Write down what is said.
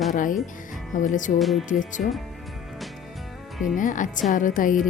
അതുപോലെ ചോറ് ഊറ്റി വെച്ചു. പിന്നെ അച്ചാറ്, തൈര്.